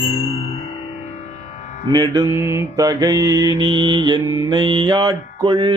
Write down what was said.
நெடுந்தகை நீ என்னை ஆட்கொள்.